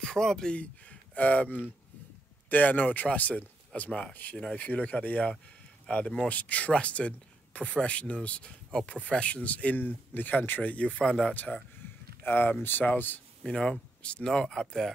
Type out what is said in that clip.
Probably they are not trusted as much. You know, if you look at the most trusted professionals or professions in the country, you find out sales, you know, it's not up there.